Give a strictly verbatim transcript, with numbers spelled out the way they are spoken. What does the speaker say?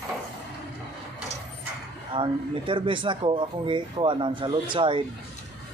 Ang meter base nako akong gikuha nang sa load side.